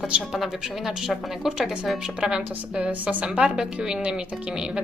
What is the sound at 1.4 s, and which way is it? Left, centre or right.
Speech, centre.